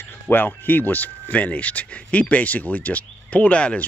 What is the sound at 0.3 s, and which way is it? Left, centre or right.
Speech, left.